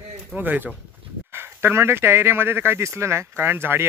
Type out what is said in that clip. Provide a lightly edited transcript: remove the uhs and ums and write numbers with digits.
तर मग घरी जाऊ. तर म्हणजे त्या एरियामध्ये तर काही दिसलं नाही, कारण झाडी.